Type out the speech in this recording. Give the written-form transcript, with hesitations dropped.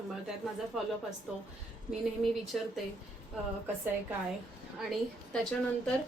सांभाळतायत. माझा फॉलोअप असतो, मी नेहमी विचारते कसं आहे काय. आणि त्याच्यानंतर.